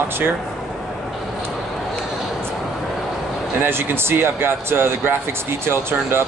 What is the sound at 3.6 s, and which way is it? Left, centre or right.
Speech, right.